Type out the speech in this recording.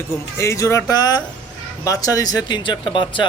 এই জোড়াটা বাচ্চা দিছে, 3-4টা বাচ্চা।